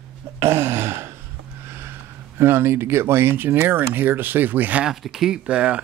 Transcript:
And I need to get my engineer in here to see if we have to keep that.